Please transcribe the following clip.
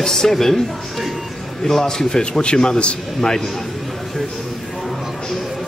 F7, it'll ask you the first, what's your mother's maiden name?